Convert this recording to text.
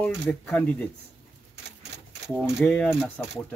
The candidates kuongea na supporters.